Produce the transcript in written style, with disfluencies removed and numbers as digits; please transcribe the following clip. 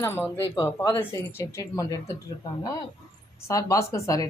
நம்ம வந்து இப்போ பாத சிகிச்சை ட்ரீட்மெண்ட் எடுத்துகிட்டு இருக்காங்க சார், பாஸ்கர் சார்.